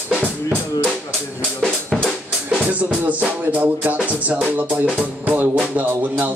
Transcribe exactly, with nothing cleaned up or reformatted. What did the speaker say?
Here's a little story that we got to tell about your boy wonder. We now.